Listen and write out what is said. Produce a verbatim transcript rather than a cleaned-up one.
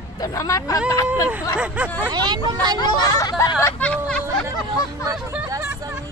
Ito naman, Ayan mo maluwa. Bago naging matigas ang